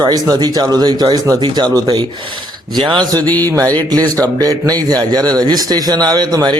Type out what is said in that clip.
Choice નથી ચાલુ થઈ, ચોઇસ નથી ચાલુ થઈ. જ્યાં સુધી merit list update નહીં થયા, જ્યારે રજિસ્ટ્રેશન આવે તો મેરિટ.